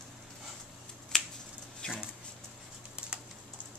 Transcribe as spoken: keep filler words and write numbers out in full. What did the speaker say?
What's your name?